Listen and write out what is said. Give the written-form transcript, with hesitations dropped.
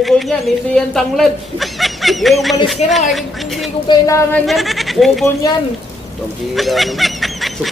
Kugon yan, hindi yan tanglad. Eh, umalis ka na, hindi ko kailangan yan. Kugon yan. Pambira naman.